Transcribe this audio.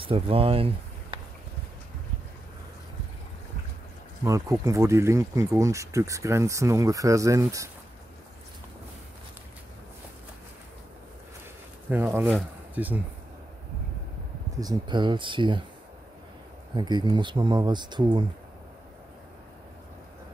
Der Wein. Mal gucken, wo die linken Grundstücksgrenzen ungefähr sind. Ja, alle diesen Pelz hier. Dagegen muss man mal was tun.